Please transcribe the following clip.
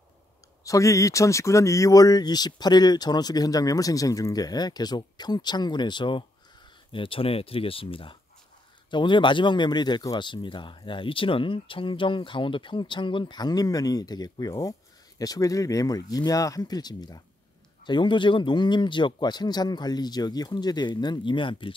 서기 2019년 2월 28일 전원속의 현장 매물 생생중계 계속 평창군에서 전해드리겠습니다. 자, 오늘의 마지막 매물이 될 것 같습니다. 위치는 청정 강원도 평창군 방림면이 되겠고요. 소개드릴 매물 임야 한 필지입니다. 자, 용도지역은 농림지역과 생산관리지역이 혼재되어 있는 임야 한 필지.